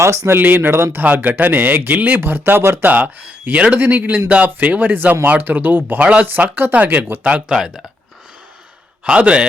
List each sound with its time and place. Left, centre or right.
0.0 s speech: right
0.3 s speech: right
1.0 s speech: right
2.8 s speech: right
3.8 s speech: right
7.3 s speech: centre
9.0 s a man's voice: right